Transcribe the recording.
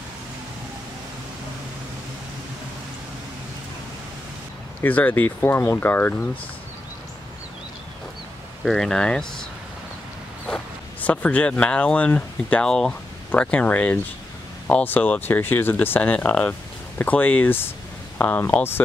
These are the formal gardens. Very nice. Suffragette Madeline McDowell Breckinridge also lived here. She was a descendant of the Clays. Also